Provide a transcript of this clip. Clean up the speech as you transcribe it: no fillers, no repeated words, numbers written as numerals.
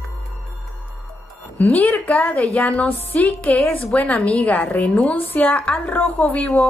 Myrka Dellanos sí que es buena amiga, renuncia al Rojo Vivo.